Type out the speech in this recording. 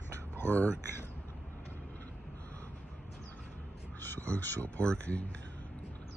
To park. So parking.